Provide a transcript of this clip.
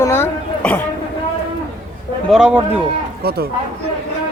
না, বরাবর দিব। কত?